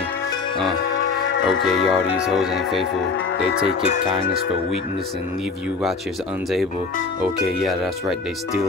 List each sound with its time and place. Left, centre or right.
1.5 s music: left
2.2 s speech: centre
7.6 s speech: centre